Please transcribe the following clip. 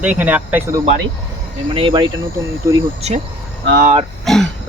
এখানে একটাই শুধু বাড়ি, মানে এই বাড়িটা নতুন তৈরি হচ্ছে। আর